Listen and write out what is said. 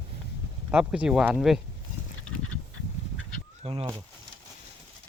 ตับคือสิหวานเว้ย สองหน่อบ่